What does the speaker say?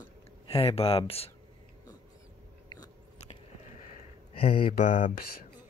Hey, Bubs. Hey, Bubs.